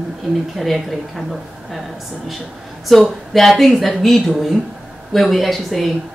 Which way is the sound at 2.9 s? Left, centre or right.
Centre.